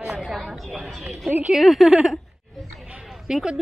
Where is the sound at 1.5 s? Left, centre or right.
Centre.